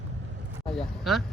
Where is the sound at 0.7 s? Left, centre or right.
Centre.